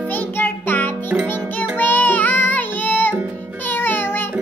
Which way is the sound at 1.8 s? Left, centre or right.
Left.